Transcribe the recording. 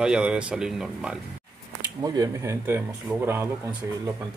Debe salir normal. Muy bien, mi gente, hemos logrado conseguir la pantalla.